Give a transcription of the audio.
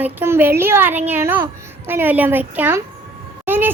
വയ്ക്കും. വെള്ളിയോ അരങ്ങയാണോ അങ്ങനെ വല്ലതും വെക്കാം. അതിന്.